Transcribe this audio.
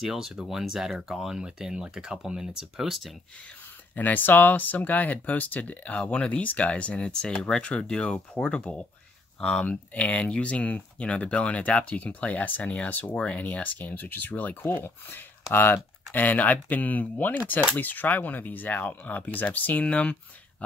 deals are the ones that are gone within like a couple minutes of posting. And I saw some guy had posted one of these guys, and it's a RetroDuo portable. And using, you know, the built-in adapter, you can play SNES or NES games, which is really cool. And I've been wanting to at least try one of these out because I've seen them.